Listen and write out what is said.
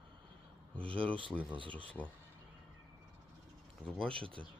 Вже рослина зросла. Ви бачите?